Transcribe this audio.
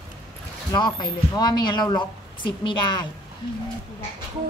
เลาะออกไปเลยเพราะว่าไม่งั้นเราล็อกซิปไม่ได้